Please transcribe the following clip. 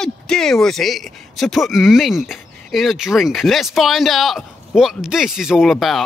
Idea was it to put mint in a drink? Let's find out what this is all about.